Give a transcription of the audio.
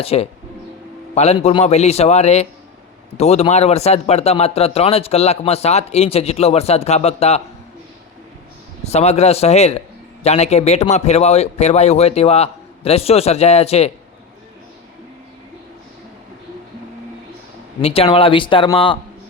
છે. પાલનપુરમાં વહેલી સવારે ધોધમાર વરસાદ પડતા માત્ર 3 જ કલાકમાં 7 ઇંચ જેટલો વરસાદ ખાબકતા સમગ્ર શહેર જાણે કે બેટમાં ફેરવાયું હોય તેવા દ્રશ્યો સર્જાયા છે. નીચાણવાળા વિસ્તારમાં.